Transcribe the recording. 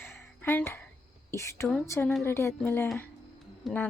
And ಇಷ್ಟೊಂದು ಚೆನ್ನಾಗಿ ready ಆದಮೇಲೆ ನಾನು.